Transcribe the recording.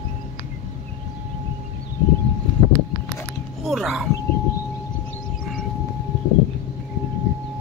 ओ Ram.